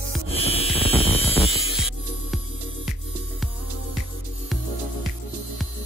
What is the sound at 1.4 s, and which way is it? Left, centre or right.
Hum, centre.